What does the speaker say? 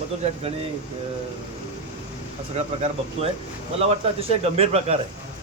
या ठिकाणी हा सगळा प्रकार बघतोय. मला वाटतं अतिशय गंभीर प्रकार आहे.